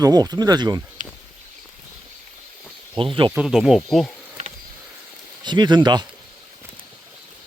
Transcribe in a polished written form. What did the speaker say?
너무 없습니다 지금. 버섯이 없어도 너무 없고 힘이 든다.